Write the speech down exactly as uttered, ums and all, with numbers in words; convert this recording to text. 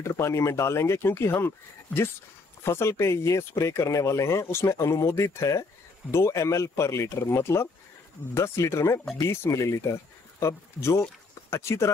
Litre पानी में डालेंगे, क्योंकि हम जिस फसल पे ये स्प्रे करने वाले हैं उसमें अनुमोदित है दो एम एल पर लीटर, मतलब दस लीटर में बीस मिलीलीटर। अब जो अच्छी तरह।